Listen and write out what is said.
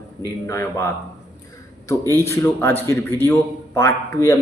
নির্ণয়বাদ। তো এই ছিল আজকের ভিডিও। পার্ট 2-এ আমি।